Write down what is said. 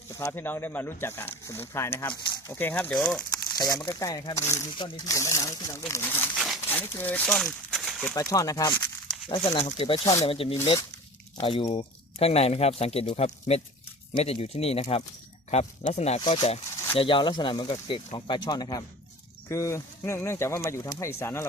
จะพาพี่น้องได้มารู้จักกับสมุนไพรนะครับ โอเคครับเดี๋ยวขยับมาใกล้ๆนะครับมีต้นนี้ที่ผมแนะนำให้พี่น้องได้เห็นนะครับ อันนี้คือต้นเกล็ดปลาช่อนนะครับ ลักษณะของเกล็ดปลาช่อนเนี่ยมันจะมีเม็ด อยู่ข้างในนะครับ สังเกตดูครับเม็ดจะอยู่ที่นี่นะครับครับ ลักษณะก็จะยาวๆลักษณะเหมือนกับเกล็ดของปลาช่อนนะครับ คือเนื่องจากว่ามาอยู่ทางภาคอีสานนะ